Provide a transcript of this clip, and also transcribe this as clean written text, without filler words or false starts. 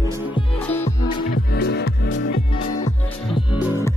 (no speech)